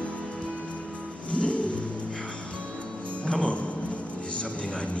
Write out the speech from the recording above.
Come on. There's something I need.